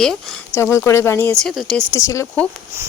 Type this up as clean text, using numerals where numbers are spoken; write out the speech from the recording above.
জবল করে বানিয়েছে, তো টেস্টি ছিল খুব।